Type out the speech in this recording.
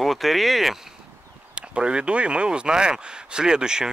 Лотереи проведу, и мы узнаем в следующем.